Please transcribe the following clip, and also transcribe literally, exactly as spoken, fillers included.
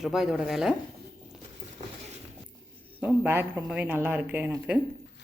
ரூபாய் இதோட விலை. ஸோ பேக் ரொம்பவே நல்லா இருக்குது எனக்கு.